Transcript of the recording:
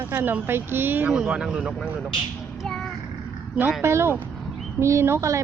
ขนมไปกิน นั่งบนพ่อนั่งดูนกนั่งดูนก นกไปลูก มีนกอะไร